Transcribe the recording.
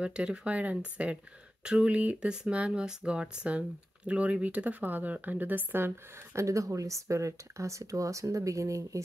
Were terrified and said, "Truly this man was God's Son." Glory be to the Father, and to the Son, and to the Holy Spirit, as it was in the beginning, is